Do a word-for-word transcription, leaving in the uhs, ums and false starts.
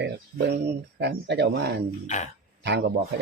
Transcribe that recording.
เบิ่งก็เจ้ามา อ่า ทางก็บอกเขา